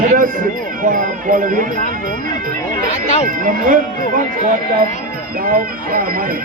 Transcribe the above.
ชนะศึกความวรวิทย์ น้ำเงินมังกรดำดาวท่าไม้